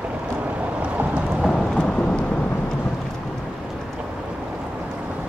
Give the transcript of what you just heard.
(no speech)